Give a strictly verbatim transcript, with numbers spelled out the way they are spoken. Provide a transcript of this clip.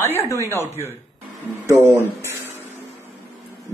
Are you doing out here? Don't.